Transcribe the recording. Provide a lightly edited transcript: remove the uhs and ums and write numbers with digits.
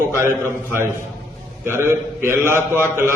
કાર્યક્રમ થાય છે ત્યારે પહેલા તો આ કલા.